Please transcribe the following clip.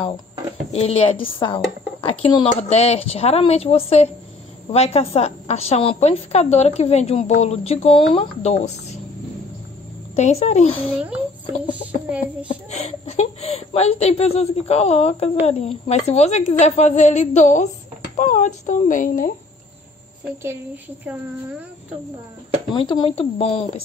Ele é de sal. Aqui no Nordeste, raramente você vai achar uma panificadora que vende um bolo de goma doce. Tem, Sarinha? Nem existe, não existe não. Mas tem pessoas que colocam, Sarinha. Mas se você quiser fazer ele doce, pode também, né? Sei que ele fica muito bom. Muito, muito bom, pessoal.